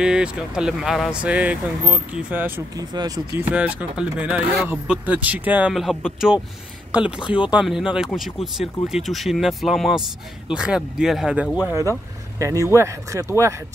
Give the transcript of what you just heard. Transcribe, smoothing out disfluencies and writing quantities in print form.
كنقلب مع راسي كنقول كيفاش وكيفاش وكيفاش، كنقلب هنايا، هبطت هادشي كامل هبطتو، قلبت الخيوطه من هنا، غيكون شي court-circuit كيتوشي لنا في la masse. الخيط ديال هذا هو هذا، يعني واحد خيط واحد.